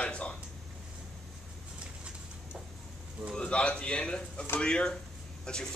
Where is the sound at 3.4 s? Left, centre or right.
Centre.